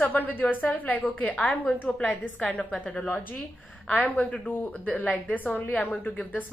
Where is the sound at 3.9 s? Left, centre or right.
Left.